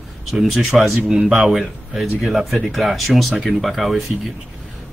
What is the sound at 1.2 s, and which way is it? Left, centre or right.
Speech, centre.